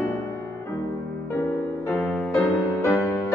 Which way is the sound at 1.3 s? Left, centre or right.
Left.